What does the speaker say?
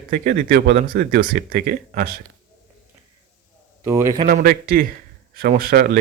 থেকে, দ্বিতীয় উপাদান হচ্ছে দ্বিতীয় সেট থেকে আসে। তো এখানে আমরা একটি সমস্যা।